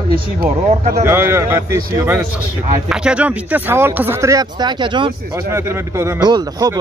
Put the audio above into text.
Eshik bor orqada. Yo'q, bitta eshik yo'q, mana chiqish yo'q. Akajon, bitta savol qiziqtiryapti-da, akajon. Shoshmay turma, bitta odam. Bo'ldi, xo'p.